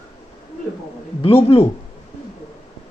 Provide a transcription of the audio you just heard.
Blue blue.